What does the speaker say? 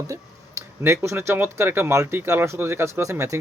নেক পোর্শনে চমৎকার একটা multi colour সুতো দিয়ে কাজ করা আছে, ম্যাচিং।